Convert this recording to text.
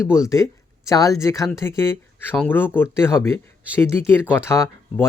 বলতে চাল যেখান থেকে সংগ্রহ করতে হবে সেদিকের কথা।